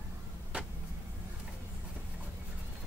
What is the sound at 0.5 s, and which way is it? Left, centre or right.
Vehicle, right.